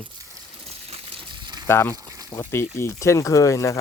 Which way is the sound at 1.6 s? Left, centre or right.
Left.